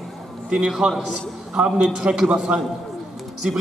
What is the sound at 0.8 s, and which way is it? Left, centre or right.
A man's voice, right.